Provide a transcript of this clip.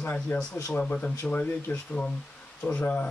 Знаете, я слышал об этом человеке, что он тоже.